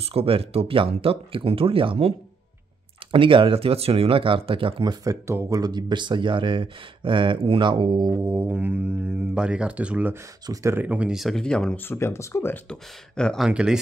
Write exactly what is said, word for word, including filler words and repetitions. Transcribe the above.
Scoperto pianta che controlliamo a negare l'attivazione di una carta che ha come effetto quello di bersagliare eh, una o um, varie carte sul, sul terreno. Quindi sacrifichiamo il mostro pianta scoperto, eh, anche le.